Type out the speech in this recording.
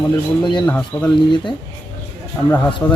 আমাদের বললো যে হাসপাতাল নিয়ে যেতে, আমরা হাসপাতাল।